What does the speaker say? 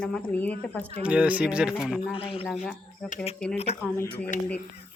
మాత్రం నేనైతే first time. మీరు ఎవరైనా తిన్నారా ఇలాగా? ఒకవేళ తినుంటే కామెంట్ చేయండి.